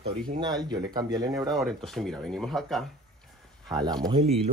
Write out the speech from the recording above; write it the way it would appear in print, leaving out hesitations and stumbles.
Original, yo le cambié el enhebrador, entonces mira, venimos acá, jalamos el hilo.